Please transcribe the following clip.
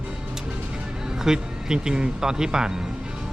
คือจริงๆ ตอนที่ปั่น